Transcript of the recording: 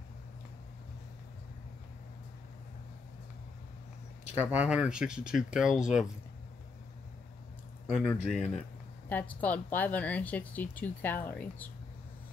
It's got 562 calories of energy in it. That's called 562 calories.